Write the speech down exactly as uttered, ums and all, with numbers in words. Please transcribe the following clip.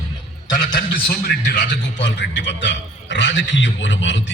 తన తండ్రి సోమిరెడ్డి రాజగోపాల్ రెడ్డి వద్ద రాజకీయ ఓనమాలు.